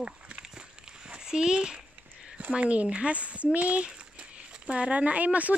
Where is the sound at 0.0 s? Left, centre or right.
Centre.